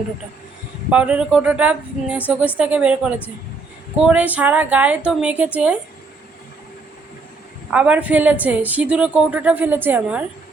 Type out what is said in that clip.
পাউডারের কৌটোটা শোকেস থেকে বের করেছে, করে সারা গায়ে তো মেখেছে, আবার ফেলেছে, সিঁদুরের কৌটোটা ফেলেছে আমার।